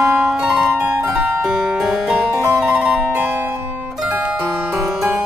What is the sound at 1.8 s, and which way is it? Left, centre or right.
Music, centre.